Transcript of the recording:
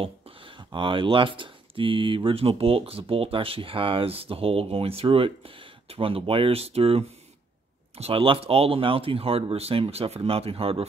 I left the original bolt because the bolt actually has the hole going through it to run the wires through. So I left all the mounting hardware the same except for the mounting hardware.